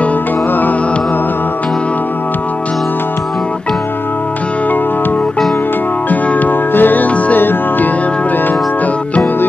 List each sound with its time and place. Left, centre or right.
6.0 s music: left